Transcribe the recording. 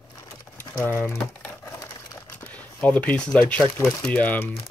All the pieces I checked with the